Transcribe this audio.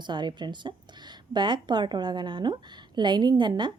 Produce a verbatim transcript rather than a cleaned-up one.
Sorry friends, back part ಒಳಗೆ ನಾನು ಲೈನಿಂಗನ್ನು.